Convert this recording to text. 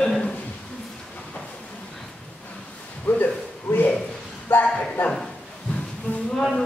무릎 위에 발.